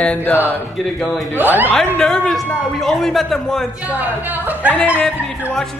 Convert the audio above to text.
And get it going, dude. I'm nervous now. We only met them once. Yeah, I know. And Anthony, if you're watching